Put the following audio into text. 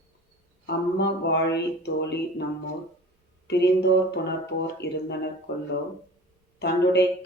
அம்ம வாழி தோழி நம்மூர் பிரிந்தோர் புணர்ப்போர் இருந்தனர் கொல்லோ தண்டுடைக்.